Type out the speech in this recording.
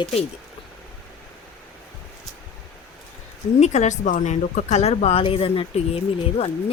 అయితే ఇది. అన్ని కలర్స్ బాగున్నాయండి, ఒక్క కలర్ బాగాలేదన్నట్టు ఏమీ లేదు, అన్ని.